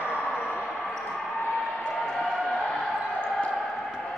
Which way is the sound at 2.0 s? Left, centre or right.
Centre.